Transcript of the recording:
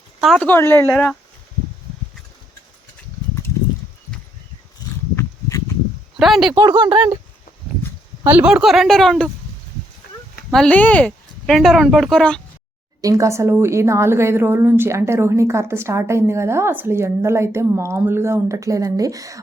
తాత కూడా వెళ్ళారా? రండి పడుకోండి, రండి. మళ్ళీ పడుకో, రెండో రౌండ్, మళ్ళీ రెండో రౌండ్ పడుకోరా. ఇంకా అసలు ఈ 4-5 రోజుల నుంచి అంటే రోహిణి కార్తె స్టార్ట్ అయింది కదా, అసలు ఎండలు అయితే మామూలుగా ఉండట్లేదండి.